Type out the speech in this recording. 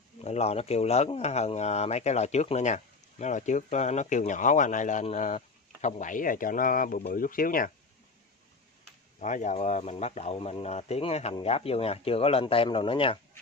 Cái lò nó kêu lớn hơn mấy cái lò trước nữa nha. Mấy lò trước nó kêu nhỏ quá, nay lên 07 rồi cho nó bự bự chút xíu nha. Đó, giờ mình bắt đầu mình tiến hành ráp vô nha, chưa có lên tem rồi nữa nha.